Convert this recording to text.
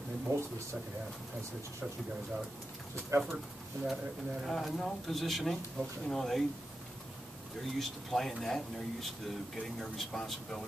Most of the second half, Penn State shut you guys out. Just effort in that area? No, positioning. Okay. You know, they're used to playing that, and they're used to getting their responsibility.